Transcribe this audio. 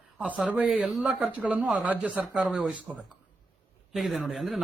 ಆ ಸರ್ವೆಯ ಎಲ್ಲ ಖರ್ಚುಗಳನ್ನು ಆ ರಾಜ್ಯ ಸರ್ಕಾರವೇ ವಹಿಸ್ಕೋಬೇಕು. ಹೇಗಿದೆ ನೋಡಿ, ಅಂದ್ರೆ.